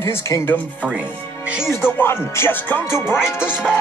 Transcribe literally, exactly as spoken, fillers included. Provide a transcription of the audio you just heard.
His kingdom free. She's the one. She has come to break the spell.